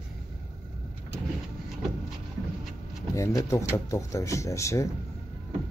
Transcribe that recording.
Endi to'xtab-to'xtab ishlashi.